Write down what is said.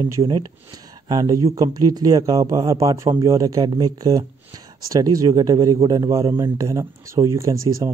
Unit, and you completely, apart from your academic studies, you get a very good environment, so you can see some.